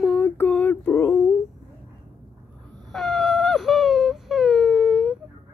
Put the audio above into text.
My God, bro.